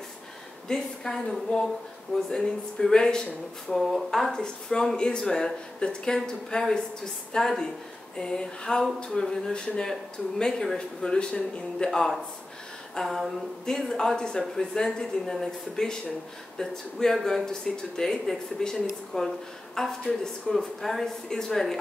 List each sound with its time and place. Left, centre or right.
0.7 s speech: centre
1.5 s speech: left
2.3 s speech: centre
3.7 s speech: centre; by 11.9 s left
11.9 s speech: centre
12.9 s a sound: centre
13.7 s speech: centre